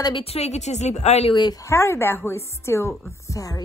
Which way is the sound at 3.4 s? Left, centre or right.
Left.